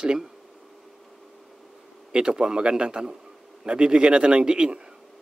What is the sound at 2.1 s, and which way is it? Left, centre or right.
Speech, centre.